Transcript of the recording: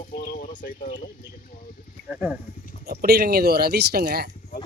போகிறோம் வரோம், சைட் ஆகல, இன்னைக்கு என்னமோ ஆகுது. அப்படி இல்லைங்க, இது ஒரு அதிர்ஷ்டங்க.